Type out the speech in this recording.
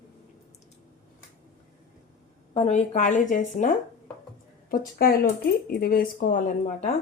మనం ఈ ఖాళీ చేసిన పుచ్చకాయలోకి ఇది వేసుకోవాలన్నమాట.